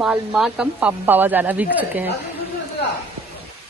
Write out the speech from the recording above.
माँ कम बाबा ज़्यादा भीग चुके हैं।